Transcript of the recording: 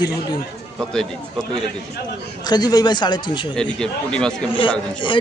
কত এটি? কত করে কেজি? কেজি পাইবা 350। এদিকে পুঁটি মাছ কেমনি? 350।